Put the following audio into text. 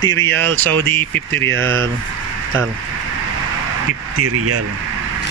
50 riyal, Saudi 50 riyal. Tal. 50 riyal.